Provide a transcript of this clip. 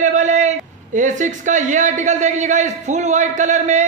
Available है। A6 का ये आर्टिकल देख लीजिए guys, full white colour में।